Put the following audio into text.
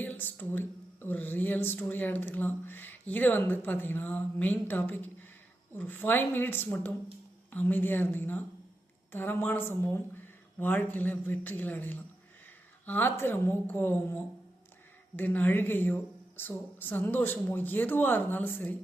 Real story, ஒரு real ஸ்டோரியாக எடுத்துக்கலாம். இதை வந்து பார்த்திங்கன்னா மெயின் டாபிக் ஒரு 5 மினிட்ஸ் மட்டும் அமைதியாக இருந்தீங்கன்னா தரமான சம்பவம், வாழ்க்கையில் வெற்றிகளை அடையலாம். ஆத்திரமோ கோபமோ தென் அழுகையோ ஸோ சந்தோஷமோ எதுவாக இருந்தாலும் சரி.